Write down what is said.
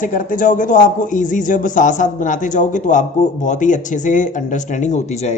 करते जाओगे तो आपको इजी, जब साथ साथ बनाते जाओगे तो आपको बहुत ही अच्छे से अंडरस्टैंडिंग होती जाएगी।